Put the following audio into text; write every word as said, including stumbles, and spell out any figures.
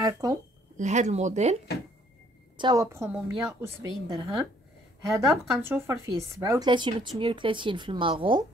معكم لهذا الموديل تا هو برومو مية وسبعين درهم. هذا بقى متوفر فيه سبعة وثلاثين و ثمانية وثلاثين في ال marron.